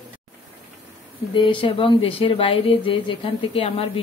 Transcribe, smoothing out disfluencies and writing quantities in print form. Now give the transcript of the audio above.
দেশ এবং দেশের বাইরে যে যেখান থেকে আমার।